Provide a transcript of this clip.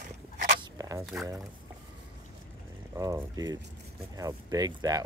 Spazzing out. Oh, dude, look how big that